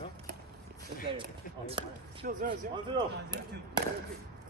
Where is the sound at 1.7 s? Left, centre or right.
Right.